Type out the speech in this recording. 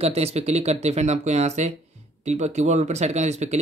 करते हैं। इस पर क्लिक करते हैं फ्रेंड आपको यहाँ से कीबोर्ड पर सेट करना है, इस पर क्लिक।